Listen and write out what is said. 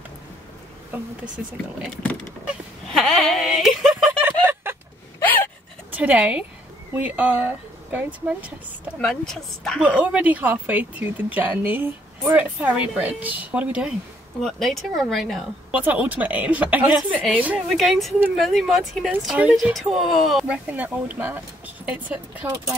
Oh, this isn't the way. Hey! Today, we are going to Manchester. Manchester. We're already halfway through the journey. We're at Ferrybridge. What are we doing? What, later or right now? What's our ultimate aim, I guess? Ultimate aim? We're going to the Melanie Martinez Trilogy Tour. Repping the old match. It's at Co-op.